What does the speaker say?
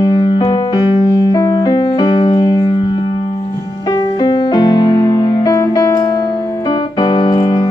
(no speech)